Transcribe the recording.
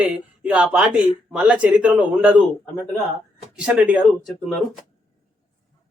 ఇక ఆ పార్టీ మళ్ళా చరిత్రలో ఉండదు అన్నట్టుగా కిషన్ రెడ్డి గారు చెప్తున్నారు.